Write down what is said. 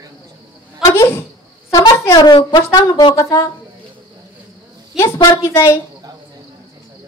अघि समस्याहरू प्रस्ताउनु भएको छ। यसप्रति चाहिँ।